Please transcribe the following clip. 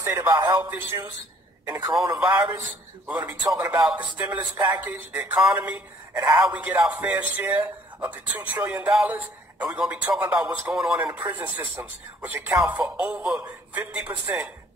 State of our health issues and the coronavirus. We're going to be talking about the stimulus package, the economy, and how we get our fair share of the $2 trillion. And we're going to be talking about what's going on in the prison systems, which account for over 50%